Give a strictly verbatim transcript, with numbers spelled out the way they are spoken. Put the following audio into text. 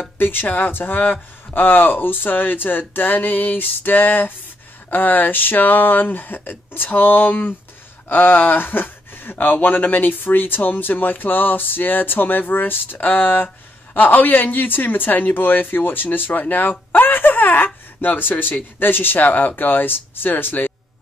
Big shout out to her. Uh, also to Danny, Steph, uh, Sean, Tom, uh, uh, one of the many free Toms in my class, yeah, Tom Everest. Uh, uh, oh yeah, and you too, Matanya boy, if you're watching this right now. No, but seriously, there's your shout out, guys. Seriously.